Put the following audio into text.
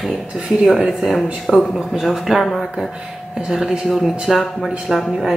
Ging ik de video editen en moest ik ook nog mezelf klaarmaken. En Sarah Lies wilde niet slapen, maar die slaapt nu.